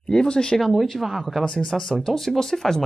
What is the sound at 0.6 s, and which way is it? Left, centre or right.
Speech, centre.